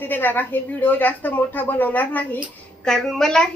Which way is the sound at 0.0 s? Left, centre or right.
Left.